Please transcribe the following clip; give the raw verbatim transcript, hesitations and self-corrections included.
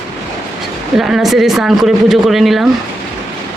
রান্না সেরে স্নান করে পুজো করে নিলাম।